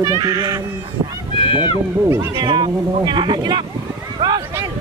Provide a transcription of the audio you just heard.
Pasuruan Jagembu.